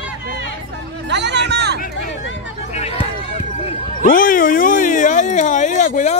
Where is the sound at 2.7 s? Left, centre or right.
Left.